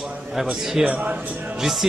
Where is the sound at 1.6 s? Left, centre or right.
Centre.